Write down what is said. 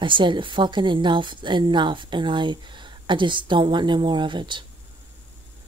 I said fucking enough, enough, and I just don't want no more of it.